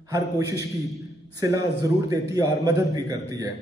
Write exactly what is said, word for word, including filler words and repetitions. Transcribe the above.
हर कोशिश की सिला ज़रूर देती है और मदद भी करती है।